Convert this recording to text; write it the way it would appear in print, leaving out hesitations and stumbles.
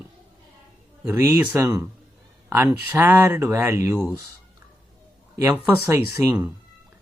Reason and shared values, emphasizing.